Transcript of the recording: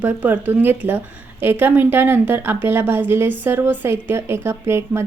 परतून घेतलं. एका मिनिटानंतर आपल्याला भाजलेले सर्व साहित्य एका प्लेटमध्ये.